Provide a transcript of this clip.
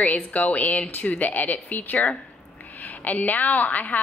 Is go into the edit feature. And now I have